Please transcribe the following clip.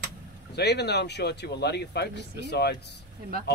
So even though I'm sure to a lot of you folks, besides